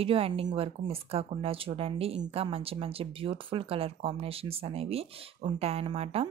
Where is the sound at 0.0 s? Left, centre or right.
Right.